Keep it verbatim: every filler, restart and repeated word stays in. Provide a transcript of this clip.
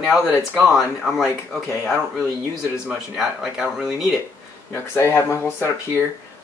Now that it's gone, I'm like, okay, I don't really use it as much. I, like, I don't really need it, you know, because I have my whole setup here.